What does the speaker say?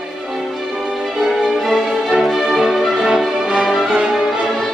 (no speech)